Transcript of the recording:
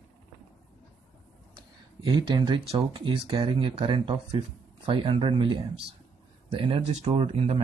8 Henry choke is carrying a current of 500 milliamps. The energy stored in the